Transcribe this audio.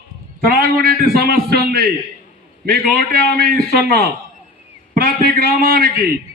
త్రాగునీటి సమస్య ఉంది. మీకు ఒకటే హామీ ఇస్తున్నా, ప్రతి గ్రామానికి.